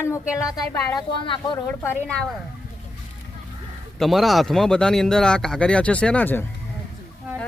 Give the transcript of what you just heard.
મૂકેલો તો બાળકો આમ આખો રોડ ફરીને આવે. તમારા હાથમાં બધાની અંદર આ કાગળિયા છે, શેના છે?